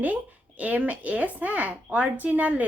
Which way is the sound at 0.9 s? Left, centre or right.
Right.